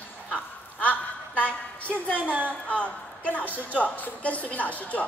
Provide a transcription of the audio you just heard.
好，好，来，现在呢，跟老师做，跟淑敏老师做。